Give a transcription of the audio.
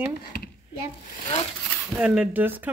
Yep. And it does come.